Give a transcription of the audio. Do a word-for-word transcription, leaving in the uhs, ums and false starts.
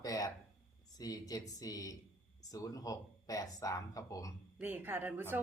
แปด สี่เจ็ดสี่ ศูนย์หกแปดสามครับผม นี่ค่ะท่านผู้ชม